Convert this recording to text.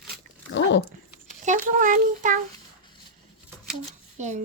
오. 죄송합니다.